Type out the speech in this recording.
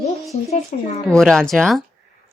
ఓ రాజా.